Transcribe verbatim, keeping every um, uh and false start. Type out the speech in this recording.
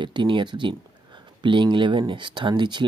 তিনি এতদিন প্লেয়িং ইলেভেনে স্থান দিচ্ছিলেন।